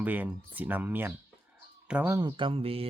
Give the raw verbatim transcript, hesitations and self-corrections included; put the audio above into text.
เวรสินำเมี้ยน ระวังกรรมเว